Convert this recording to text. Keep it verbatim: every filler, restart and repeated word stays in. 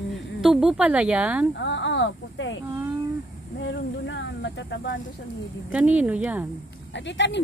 Tubo pala yan? Oo, puti. Ah, Meron doon na matataba doon sa gilid. Kanino yan? At itanim.